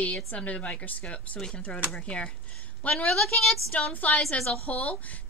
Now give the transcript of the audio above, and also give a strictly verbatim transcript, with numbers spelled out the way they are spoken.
It's under the microscope, so we can throw it over here. When we're looking at stoneflies as a whole,